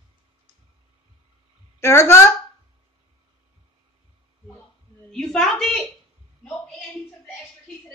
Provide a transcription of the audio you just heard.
Erica? You found it? Nope, and he took the extra key to the